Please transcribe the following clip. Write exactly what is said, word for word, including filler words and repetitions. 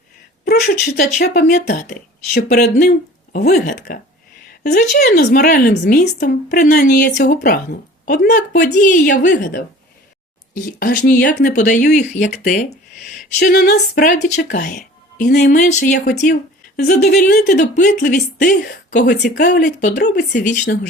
Прошу читача пам'ятати, що перед ним вигадка. Звичайно, з моральним змістом, принаймні я цього прагну. Однак події я вигадав і аж ніяк не подаю їх як те, що на нас справді чекає. І найменше я хотів задовольнити допитливість тих, кого цікавлять подробиці вічного.